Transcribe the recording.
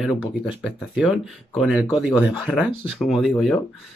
Un poquito de expectación con el código de barras, como digo yo.